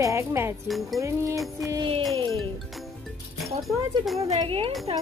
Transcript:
Bag matching করে নিয়েছে। কত আছে তোমার ব্যাগে?